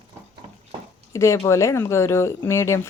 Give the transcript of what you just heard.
ഇതേപോലെ നമുക്കൊരു മീഡിയം